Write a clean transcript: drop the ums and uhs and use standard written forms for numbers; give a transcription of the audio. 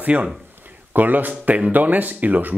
Con los tendones y los